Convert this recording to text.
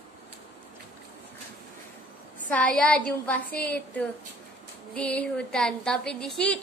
Saya jumpa situ di hutan, tapi di situ.